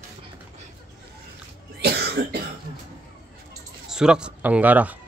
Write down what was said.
सुरख अंगारा।